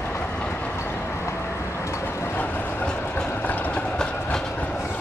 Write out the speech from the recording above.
(no speech)